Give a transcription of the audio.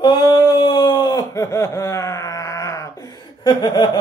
Oh!